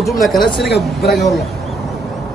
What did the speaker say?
Don min na ka na se ne ka baarakɛyɔrɔ la.